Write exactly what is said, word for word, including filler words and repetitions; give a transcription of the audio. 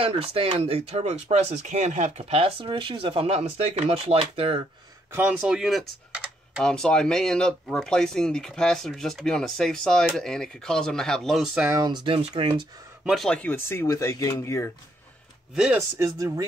Understand the TurboExpresses can have capacitor issues, if I'm not mistaken, much like their console units. Um, so I may end up replacing the capacitor just to be on the safe side, and it could cause them to have low sounds, dim screens, much like you would see with a Game Gear. This is the